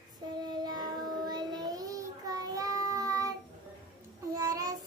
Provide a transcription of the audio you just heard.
सल्लल्लाहु अलैका या।